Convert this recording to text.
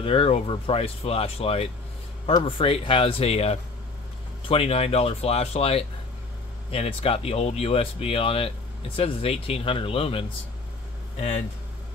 Their overpriced flashlight. Harbor Freight has a $29 flashlight, and it's got the old USB on it. It says it's 1800 lumens, and